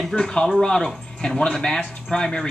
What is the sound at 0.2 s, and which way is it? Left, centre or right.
Speech, centre.